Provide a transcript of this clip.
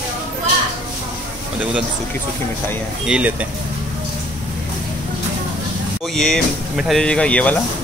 और देखो उधर सूखी सूखी मिठाई है, यही लेते हैं। तो ये मिठाई दीजिएगा, ये वाला।